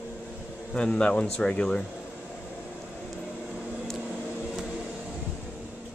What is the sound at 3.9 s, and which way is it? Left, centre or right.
Microwave oven, centre.